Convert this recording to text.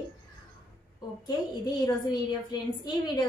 Okay, ఇది ఈరోజు video friends. ఈ వీడియో